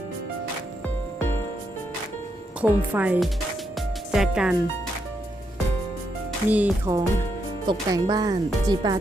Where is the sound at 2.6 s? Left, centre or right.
Centre.